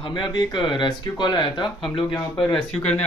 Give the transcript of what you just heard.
हमें अभी एक रेस्क्यू कॉल आया था, हम लोग यहाँ पर रेस्क्यू करने।